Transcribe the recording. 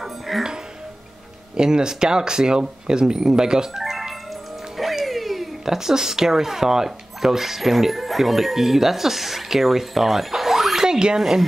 In this galaxy, hope isn't eaten by ghosts. That's a scary thought. Ghosts being able to eat you. That's a scary thought. Then again, in